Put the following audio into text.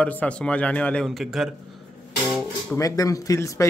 और सासू माँ जाने वाले हैं उनके घर, तो to make them feel special.